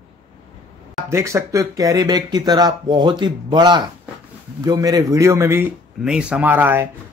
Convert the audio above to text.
आप देख सकते हो कैरी बैग की तरह बहुत ही बड़ा, जो मेरे वीडियो में भी नहीं समा रहा है।